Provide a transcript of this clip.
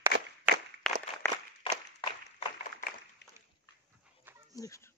Next.